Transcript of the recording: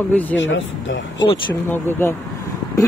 Магазинов. Сейчас, да. Очень много, да.